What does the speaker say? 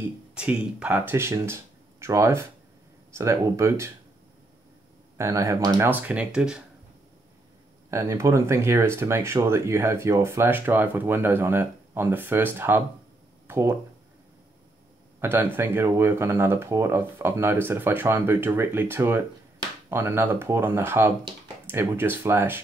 T partitioned drive. So that will boot. And I have my mouse connected. And the important thing here is to make sure that you have your flash drive with Windows on it on the first hub port. I don't think it'll work on another port. I've noticed that if I try and boot directly to it on another port on the hub, it will just flash.